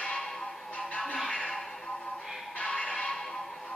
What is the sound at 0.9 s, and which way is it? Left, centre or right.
Music, left.